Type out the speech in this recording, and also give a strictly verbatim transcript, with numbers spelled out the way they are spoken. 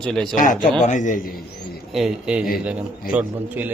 চলে এসেছে। হ্যাঁ, চটবান, এই যে এই যে এই যে। এই এই যে দেখেন, চটবন চলে।